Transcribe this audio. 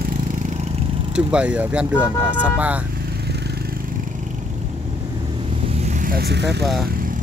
Trưng bày ở ven đường ở Sapa. Em xin phép.